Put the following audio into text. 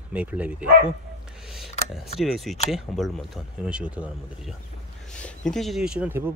Maple wrap이 되어 있고 3way 스위치에 one volume one tone 이런 식으로 들어가는 모델이죠. 빈티지 reissue는 대부분.